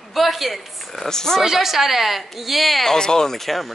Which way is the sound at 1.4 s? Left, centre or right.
Centre.